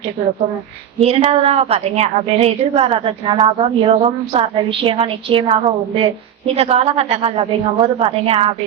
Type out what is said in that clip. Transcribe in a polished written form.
கொடுக்கும். இரண்டாவதாக பாத்தீங்க அப்படின்னா எதிர்பாராத லாபம், யோகம் சார்ந்த விஷயங்கள் நிச்சயமாக உண்டு. இந்த காலகட்டங்கள் அப்படிங்கும்போது பாத்தீங்க.